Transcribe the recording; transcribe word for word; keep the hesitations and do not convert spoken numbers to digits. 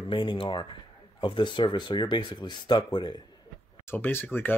Remaining are of this service, so you're basically stuck with it. So basically, guys,